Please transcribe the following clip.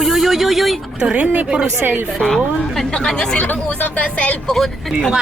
Uy, uy, uy, uy, uy. Ito rin eh, puro cellphone. Kanya-kanya silang usap na cellphone.